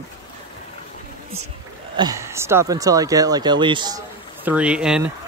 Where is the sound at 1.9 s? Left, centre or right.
Centre.